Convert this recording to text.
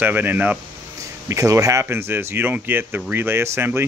and up, because what happens is you don't get the relay assembly.